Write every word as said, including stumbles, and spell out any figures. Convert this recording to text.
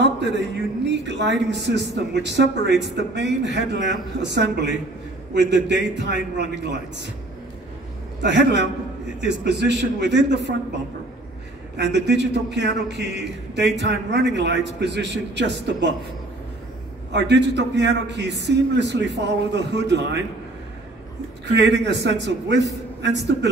Adopted a unique lighting system which separates the main headlamp assembly with the daytime running lights. The headlamp is positioned within the front bumper and the digital piano key daytime running lights positioned just above. Our digital piano keys seamlessly follow the hood line, creating a sense of width and stability.